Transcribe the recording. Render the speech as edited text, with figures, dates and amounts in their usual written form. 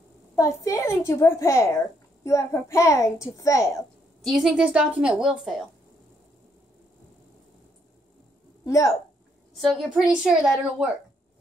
By failing to prepare, you are preparing to fail. Do you think this document will fail? No. So you're pretty sure that it'll work?